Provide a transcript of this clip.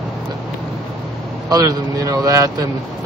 But other than, you know, that, then